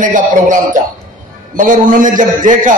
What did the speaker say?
का प्रोग्राम था, मगर उन्होंने जब देखा।